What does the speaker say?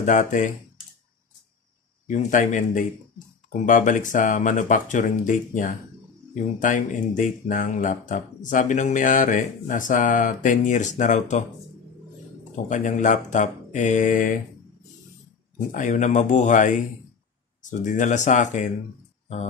Dati yung time and date. Kung babalik sa manufacturing date niya, yung time and date ng laptop. Sabi ng may-ari, nasa 10 years na raw to. Itong kanyang laptop, eh, ayaw na mabuhay. So, dinala sa akin.